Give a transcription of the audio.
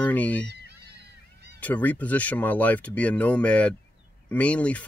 Journey to reposition my life to be a nomad, mainly.